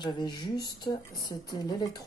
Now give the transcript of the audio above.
J'avais juste, c'était l'électro.